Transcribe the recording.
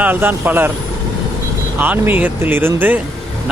அதனால்தான் பலர் ஆன்மீகத்தில் இருந்து.